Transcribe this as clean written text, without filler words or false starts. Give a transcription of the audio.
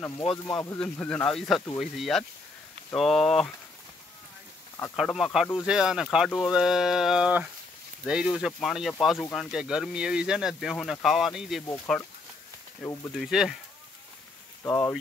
મોજમાં ભજન ભજન આવી જતું હોય છે યાદ. તો આ ખડમાં ખાડું છે અને ખાડું હવે જઈ રહ્યું છે પાણીએ પાછું, કારણ કે ગરમી એવી છે ને ભેહુંને ખાવા નહીં દે બહુ ખડ, એવું બધું છે. તો.